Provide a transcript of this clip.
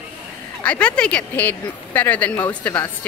I bet they get paid better than most of us